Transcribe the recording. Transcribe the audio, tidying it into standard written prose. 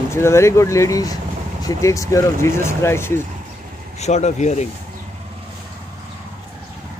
She's a very good lady. She takes care of Jesus Christ. She's short of hearing.